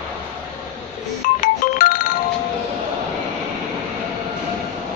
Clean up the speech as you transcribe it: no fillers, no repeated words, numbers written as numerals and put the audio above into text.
(no speech)